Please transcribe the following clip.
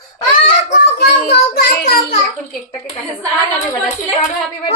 এখন কেকটাকে কাটাবো। কার হ্যাপি বার্থডে? কার হ্যাপি?